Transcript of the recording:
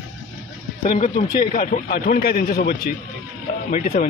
Sir, नेमकं तुमची एक आठवण काय त्यांच्यासोबतची मेटे साहेबांची?